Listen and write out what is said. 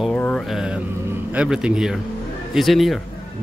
And everything here is in here.